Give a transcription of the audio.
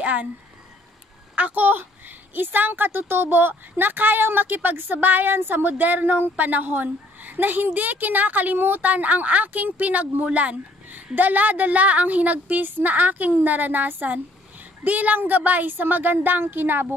Ako, isang katutubo na kayang makipagsabayan sa modernong panahon, na hindi kinakalimutan ang aking pinagmulan. Dala-dala ang hinagpis na aking naranasan bilang gabay sa magandang kinabukasan.